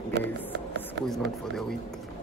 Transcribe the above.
Guys, school is not for the weak.